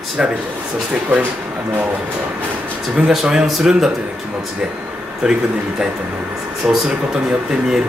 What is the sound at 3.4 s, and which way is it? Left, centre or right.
Speech, centre.